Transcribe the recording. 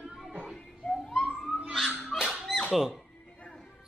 Oh.